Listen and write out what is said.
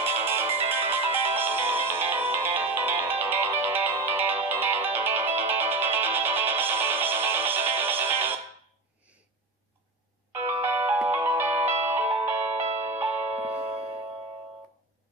(no speech)